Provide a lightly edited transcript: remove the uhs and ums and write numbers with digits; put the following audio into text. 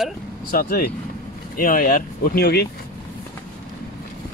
साँच्चै? ए अँ यार, उठ्ने हो कि?